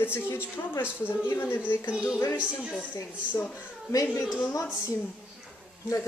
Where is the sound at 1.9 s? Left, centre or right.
Centre.